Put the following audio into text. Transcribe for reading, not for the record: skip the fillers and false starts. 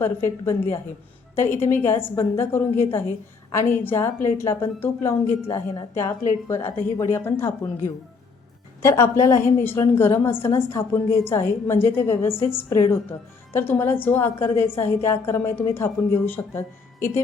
Perfect बनली आहे. तर इथे मी गॅस बंद करून घेत आहे आणि ज्या प्लेटला आपण तूप लावून घेतलं आहे ना, त्या प्लेटवर आता ही वडी आपण थापून घेऊ. तर आपल्याला हे मिश्रण गरम असतानाच थापून घ्यायचं आहे, म्हणजे ते व्यवस्थित स्प्रेड होतं. तर तुम्हाला जो आकार द्यायचा आहे त्या आकारामध्ये तुम्ही थापून घेऊ शकता. इथे.